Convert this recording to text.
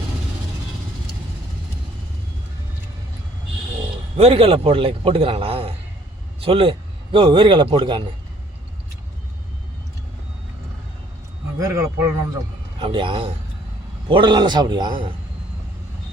வேர்க்கடலை போடல, போட்டுக்கிறாங்களா சொல்லு. கோ வேர்க்கடலை போட்டுக்கான்னு. நான் வேர்க்கடலை போடணும்னு சாப்பிடுவேன். அப்படியா? போடலாம்ல சாப்பிடுவியா?